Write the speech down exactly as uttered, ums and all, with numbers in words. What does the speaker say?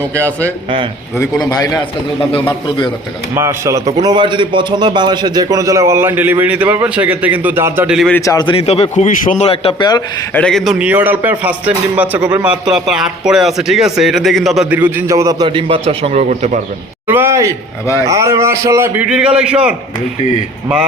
ওকে আছে। হ্যাঁ। যদি কোনো ভাই না, আজকের জন্য দাম থাকবে মাত্র দুই হাজার টাকা। মার্শাল্লাহ। তো কোনো বার যদি পছন্দ হয়, বাংলাদেশের যে কোনো জেলায় অনলাইন ডেলিভারি নিতে পারবেন। সেক্ষেত্রে কিন্তু যার যার ডেলিভারি চার্জ নিতে হবে। খুবই সুন্দর একটা পেয়ার, এটা কিন্তু new adult pair, first time ডিম বাচ্চা করবেন, মাত্র আপনার আট পরে আছে, ঠিক আছে? এটা দিয়ে কিন্তু আপনার দীর্ঘদিন যাবত আপনার ডিম বাচ্চা সংগ্রহ করতে পারবেন। ভাই। হ্যাঁ ভাই। আরে মার্শাল্লাহ, বিউটির কালেকশন। বিউটি। মা।